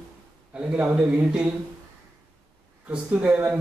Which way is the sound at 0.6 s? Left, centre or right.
Centre.